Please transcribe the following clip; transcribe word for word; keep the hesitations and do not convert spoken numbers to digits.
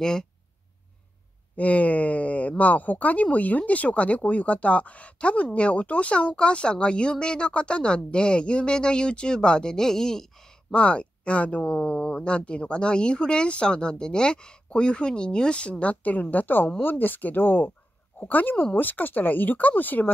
ね。えー、まあ他にもいるんでしょうかね、こういう方。多分ね、お父さんお母さんが有名な方なんで、有名な YouTuber でね、いい、まあ、あのー、なんていうのかな、インフルエンサーなんでね、こういうふうにニュースになってるんだとは思うんですけど、他にももしかしたらいるかもしれま